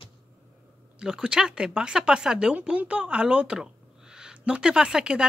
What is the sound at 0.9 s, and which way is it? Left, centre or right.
Speech, centre.